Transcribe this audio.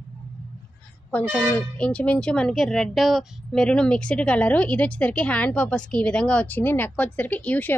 కొంచెం ఇంచుమించు మనకి red maroon mixed colour. ఇది వచ్చేసరికి హ్యాండ్ పర్పస్కి ఈ విధంగా వచ్చింది. నెక్ వచ్చేసరికి యూ షేప్.